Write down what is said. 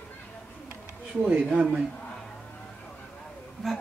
Shuwa here amai?